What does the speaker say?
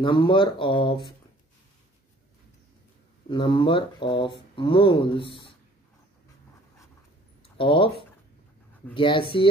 Number of moles of gaseous.